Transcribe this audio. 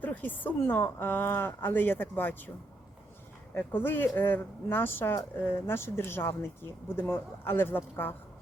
Трохи сумно, але я так бачу. Коли наші державники, будемо, але в лапках,